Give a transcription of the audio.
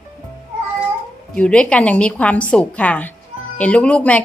อยู่ด้วยกันอย่างมีความสุขค่ะ เห็นลูกๆแม่